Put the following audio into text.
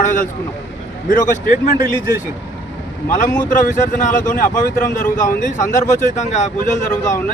అడగదలుచుకున్నాం. మీరు ఒక statement release చేసారు, మలమూత్ర విసర్జనాలతోని అపవిత్రం జరుగుతూ ఉంది, సందర్భోచితంగా పూజలు జరుగుతూ ఉన్నాయి.